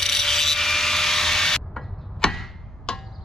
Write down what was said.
(no speech)